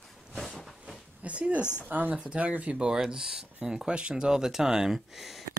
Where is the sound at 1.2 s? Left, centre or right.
Right.